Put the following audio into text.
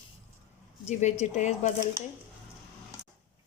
जिभेची taste बदलते.